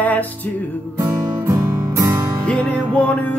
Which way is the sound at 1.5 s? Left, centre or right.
Right.